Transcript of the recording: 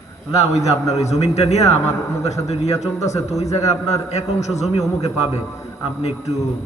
না, ওই যে আপনার ওই জমিনটা নিয়ে আমার অমুকের সাথে রিয়া চলতেছে, তো ওই জায়গায় আপনার এক অংশ জমি অমুকে পাবে, আপনি একটু।